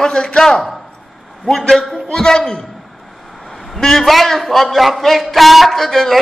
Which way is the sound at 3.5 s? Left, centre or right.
Centre.